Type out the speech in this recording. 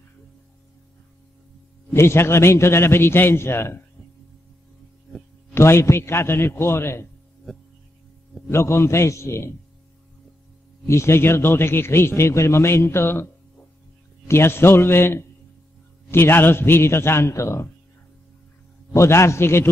Del sacramento della penitenza. Tu hai il peccato nel cuore, lo confessi. Il sacerdote che Cristo in quel momento ti assolve, ti dà lo Spirito Santo. Può darsi che tu